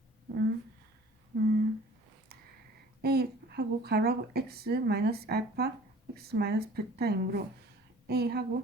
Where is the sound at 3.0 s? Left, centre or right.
Right.